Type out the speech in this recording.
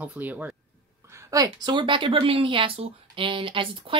Hopefully it works. Okay, so we're back at Birmingham Castle, and as it's quite